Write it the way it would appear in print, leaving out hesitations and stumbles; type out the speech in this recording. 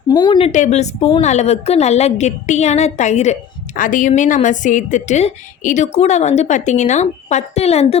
3 table spoon அளவுக்கு நல்லா கெட்டியான தயிர் அதையுமே நம்ம சேர்த்துட்டு இது கூட வந்து பார்த்திங்கன்னா 10லேருந்து